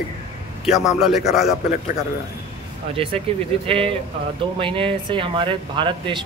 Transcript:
क्या मामला लेकर आज आप कलेक्टर कार्यालय आए? जैसे कि विदित है, 2 महीने से हमारे भारत देश।